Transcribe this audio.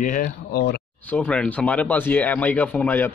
ये है। और सो फ्रेंड्स, हमारे पास ये MI का फ़ोन आ जाता।